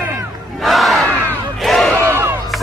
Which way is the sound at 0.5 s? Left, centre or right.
Centre.